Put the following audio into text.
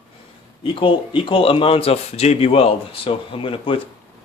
Equal amounts of JB Weld. So I'm going to put